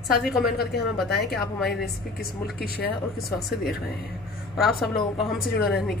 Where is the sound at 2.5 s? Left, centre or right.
Left.